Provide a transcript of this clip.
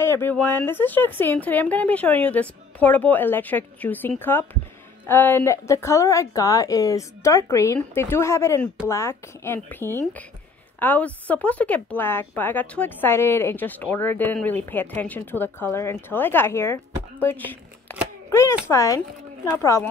Hey everyone, this is Jexine. Today I'm going to be showing you this portable electric juicing cup. And the color I got is dark green. They do have it in black and pink. I was supposed to get black, but I got too excited and just ordered. Didn't really pay attention to the color until I got here, which green is fine, no problem.